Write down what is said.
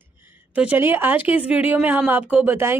तो चलिए आज के इस वीडियो में हम आपको बताएंगे।